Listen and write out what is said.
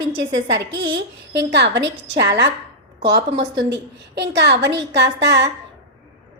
కనిపించేసేసరికి ఇంకా అవనికి చాలా కోపం వస్తుంది. ఇంకా అవని కాస్త.